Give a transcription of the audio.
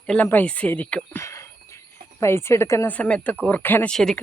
എല്ലാം പൈസയായിരിക്കും. പൈസ എടുക്കുന്ന സമയത്ത് കൂർക്കനെ ശരിക്കും.